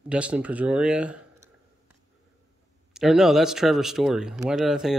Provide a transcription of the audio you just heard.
Dustin Pedroia. Or no, that's Trevor Story. Why did I think